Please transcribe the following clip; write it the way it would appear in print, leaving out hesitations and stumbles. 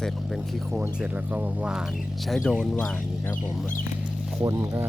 เสร็จเป็นขี้โคลนเสร็จแล้วก็หว่านใช้โดรนหว่านนี่ครับผม คนก็